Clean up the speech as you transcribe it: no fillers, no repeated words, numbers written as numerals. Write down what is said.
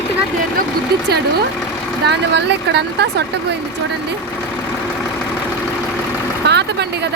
దేన్నో గుద్దిచ్చాడు, దానివల్ల ఇక్కడంతా సొట్టపోయింది చూడండి. పాత బండి కదా.